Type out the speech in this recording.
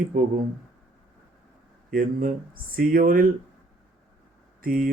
പോകും എന്ന് സിയോനിൽ തീയും.